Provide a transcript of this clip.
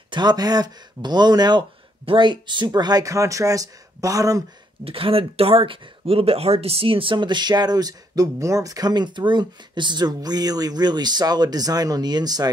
Top half blown out, bright, super high contrast. Bottom, kind of dark, a little bit hard to see in some of the shadows, the warmth coming through. This is a really, really solid design on the inside.